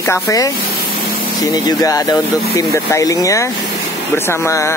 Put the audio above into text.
Cafe. Sini juga ada untuk tim detailingnya bersama.